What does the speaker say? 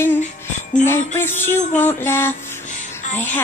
And I wish you won't laugh. I have.